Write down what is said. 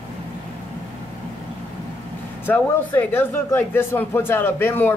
So I will say, it does look like this one puts out a bit more